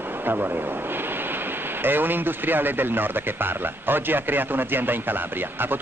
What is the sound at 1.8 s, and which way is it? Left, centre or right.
Speech, right.